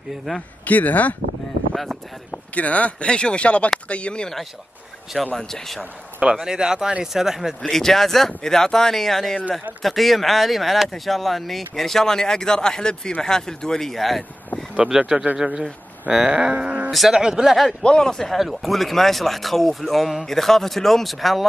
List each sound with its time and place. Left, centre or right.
0.7 s speech: left
2.3 s speech: left
5.1 s speech: centre
6.3 s speech: centre
7.7 s speech: centre
14.9 s speech: centre
16.3 s a sound: centre
16.5 s speech: right
17.1 s speech: centre
17.8 s speech: centre